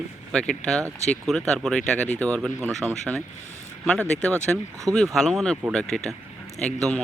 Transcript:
প্যাকেটটা চেক করে তারপরে এই টাকা দিতে পারবেন, কোনো সমস্যা নেই। মালটা দেখতে পাচ্ছেন খুবই ভালো মানের প্রোডাক্ট, এটা একদম।